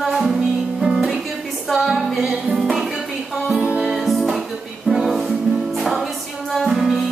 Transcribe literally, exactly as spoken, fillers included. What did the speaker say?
Love me. We could be starving, we could be homeless, we could be broke. As long as you love me.